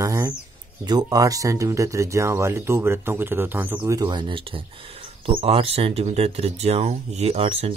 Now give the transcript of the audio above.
है जो 8 सेंटीमीटर त्रिज्या वाले दो वृत्तों के चतुर्थांशों के बीच उभयनिष्ठ है। तो 8 सेंटीमीटर त्रिज्याओं, ये 8 सेंटीमीटर।